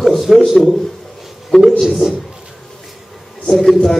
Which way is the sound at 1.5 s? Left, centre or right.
Left.